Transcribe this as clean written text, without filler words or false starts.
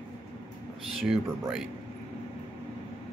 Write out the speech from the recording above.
Super bright.